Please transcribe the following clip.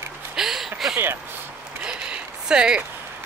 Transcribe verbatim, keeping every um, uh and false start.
Yeah. So.